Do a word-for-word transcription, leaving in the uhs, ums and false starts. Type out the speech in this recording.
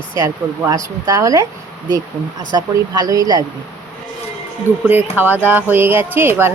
Share করব। আসুন তাহলে দেখুন, আশা করি ভালোই লাগবে। দুপুরের খাওয়া দাওয়া হয়ে গেছে, এবার।